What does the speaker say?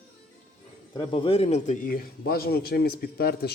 Треба вирівняти і бажано чимось підперти.